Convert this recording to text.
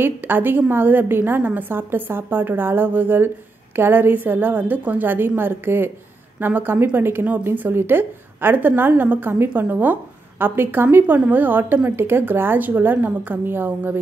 Wait அதிகமாகுது அப்படின்னா நம்ம சாப்பிட்ட சாப்பாட்டோட அளவுகள், கேலரிஸ் எல்லாம் வந்து கொஞ்சம் அதிகமாக இருக்குது, நம்ம கம்மி பண்ணிக்கணும் அப்படின்னு சொல்லிட்டு அடுத்த நாள் நம்ம கம்மி பண்ணுவோம். அப்படி கம்மி பண்ணும்போது ஆட்டோமேட்டிக்காக கிராஜுவலாக நம்ம கம்மியாகுங்க.